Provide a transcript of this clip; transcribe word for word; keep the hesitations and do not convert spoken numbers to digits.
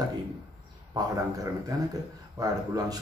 දකින්න. පාඩම් කරන තැනක ඔයාලට පුළුවන්.